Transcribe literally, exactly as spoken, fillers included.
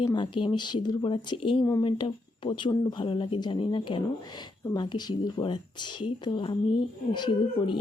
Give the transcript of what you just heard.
মাকে আমি সিঁদুর পরাচ্ছি। এই মোমেন্টটা প্রচণ্ড ভালো লাগে, জানি না কেন। তো মাকে সিঁদুর পরাচ্ছি, তো আমি সিঁদুর পরিয়ে।